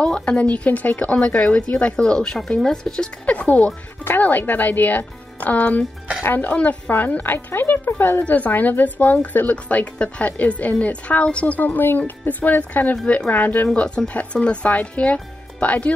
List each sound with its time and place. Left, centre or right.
0.0 s speech: centre
3.3 s a woman's voice: left
12.9 s speech: centre
13.7 s speech: centre